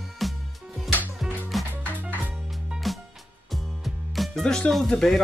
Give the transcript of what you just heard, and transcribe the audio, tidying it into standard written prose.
Is there still a debate